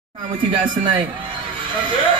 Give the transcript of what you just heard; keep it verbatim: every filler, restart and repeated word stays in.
Time with you guys tonight.